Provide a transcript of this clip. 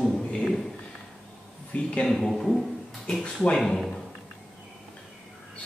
Wave, we can go to XY mode.